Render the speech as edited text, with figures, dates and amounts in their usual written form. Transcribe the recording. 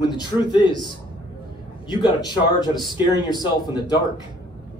When the truth is, you got a charge out of scaring yourself in the dark.